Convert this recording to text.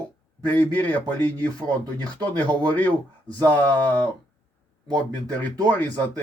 Перемир'я по лінії фронту. Ніхто не говорив за обмін територій, за те,